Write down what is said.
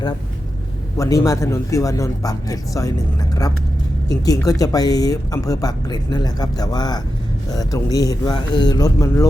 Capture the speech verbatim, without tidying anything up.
ครับ วันนี้มาถนนติวานนท์ปากเกร็ดซอยหนึ่งนะครับ จริงๆก็จะไปอำเภอปากเกร็ดนั่นแหละครับ แต่ว่าเอ่อตรงนี้เห็นว่าเออรถมันโล่ง